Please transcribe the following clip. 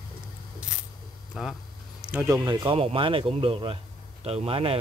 Đó, nói chung thì có một máy này cũng được rồi. Từ máy này.